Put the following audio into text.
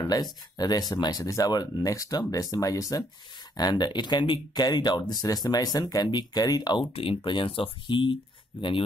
As racemization. This is our next term, racemization, and it can be carried out. This racemization can be carried out in presence of heat. You can use